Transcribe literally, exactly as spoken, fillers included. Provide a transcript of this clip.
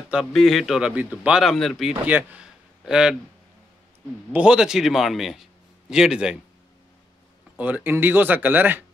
तब भी हिट और अभी दोबारा हमने रिपीट किया है। बहुत अच्छी डिमांड में है ये डिज़ाइन और इंडिगो सा कलर है।